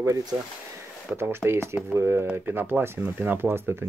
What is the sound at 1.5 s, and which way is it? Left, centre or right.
Speech, right.